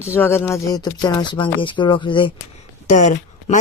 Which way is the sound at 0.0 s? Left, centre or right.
Centre.